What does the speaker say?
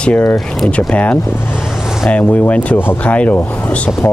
Here in Japan, and we went to Hokkaido, Sapporo.